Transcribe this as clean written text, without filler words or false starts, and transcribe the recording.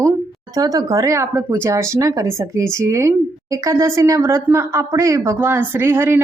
અથવા તો ઘરે આપણે પૂજા અર્ચના કરી શકીએ છીએ. એકાદશીના વ્રતમાં આપણે ભગવાન શ્રીહરિના